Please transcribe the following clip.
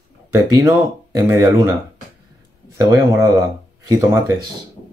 Pepino en media luna, cebolla morada, jitomates.